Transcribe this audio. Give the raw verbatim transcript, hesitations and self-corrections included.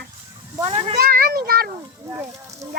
বলো না। আমি গাড়বো।